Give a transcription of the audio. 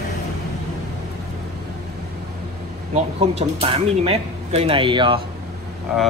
Ngọn 0.8 mm. Cây này.